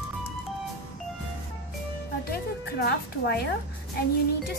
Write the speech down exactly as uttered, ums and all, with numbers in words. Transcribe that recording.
Now take a craft wire and you need to